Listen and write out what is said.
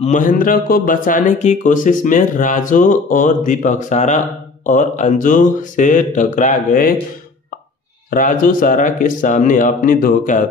महेंद्र को बचाने की कोशिश में राजू और दीपक सारा और अंजू से टकरा गए। राजू सारा के सामने अपनी धोखा।